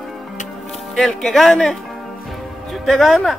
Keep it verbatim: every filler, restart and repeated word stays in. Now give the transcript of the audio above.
El que gane, si usted gana,